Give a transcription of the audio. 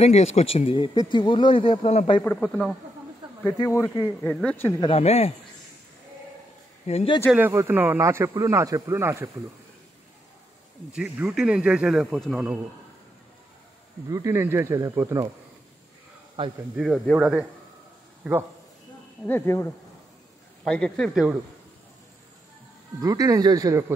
వేసుకొచ్చింది. ప్రతి ఊర్లో ఇదే ప్రాబ్లం, భయపడిపోతున్నావు. ప్రతి ఊరికి వెళ్ళొచ్చింది కదా ఆమె, ఎంజాయ్ చేయలేకపోతున్నావు. నా చెప్పులు, నా చెప్పులు, నా చెప్పులు. బ్యూటీని ఎంజాయ్ చేయలేకపోతున్నావు నువ్వు, బ్యూటీని ఎంజాయ్ చేయలేకపోతున్నావు. అయిపోయింది. ఇదిగో దేవుడు, అదే ఇగో అదే దేవుడు, పైకి ఎక్కితే దేవుడు. బ్యూటీని ఎంజాయ్ చేయలేకపోతున్నావు.